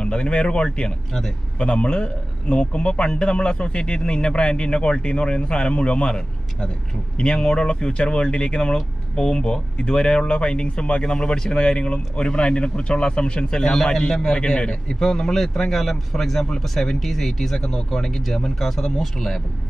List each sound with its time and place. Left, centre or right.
0.0 s a man's voice: left; by 19.4 s centre